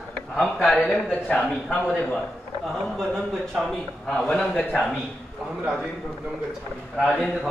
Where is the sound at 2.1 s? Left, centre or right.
Centre.